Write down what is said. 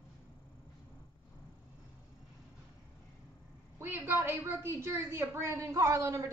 We've got a rookie jersey of Brandon Carlo, number